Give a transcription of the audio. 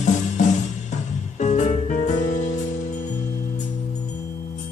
(no speech)